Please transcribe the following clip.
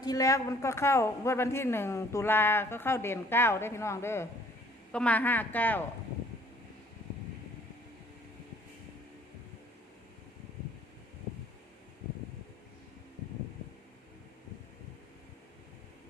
ที่แล้วมันก็เข้างวดวันที่1 ตุลาก็เข้าเด่น9ได้พี่น้องเด้อ ก็มา59